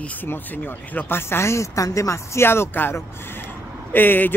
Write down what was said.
Señores, los pasajes están demasiado caros. Yo